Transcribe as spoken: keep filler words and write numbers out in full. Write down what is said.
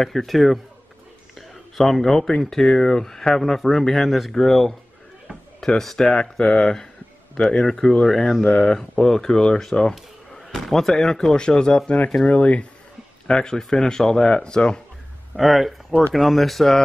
Back here too. So I'm hoping to have enough room behind this grill to stack the the intercooler and the oil cooler. So once that intercooler shows up, then I can really actually finish all that. So all right, working on this uh,